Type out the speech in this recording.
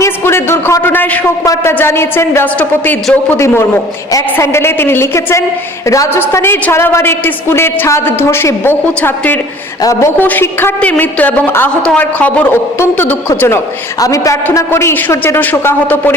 স্কুলের দুর্ঘটনায় শোকবার্তা জানিয়েছেন রাষ্ট্রপতি দ্রৌপদী মুর্মু। এক হ্যান্ডেলে তিনি লিখেছেন, রাজস্থানের ঝালাওয়ারে একটি স্কুলের ছাদ ধসে বহু শিক্ষার্থীর মৃত্যু এবং আহত হওয়ার খবর অত্যন্ত দুঃখজনক। আমি প্রার্থনা করি ঈশ্বর যেন শোকাহত